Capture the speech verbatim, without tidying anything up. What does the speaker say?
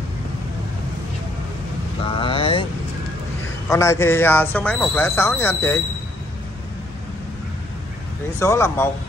Đấy. Con này thì số máy một không sáu nha anh chị. Biển số là một.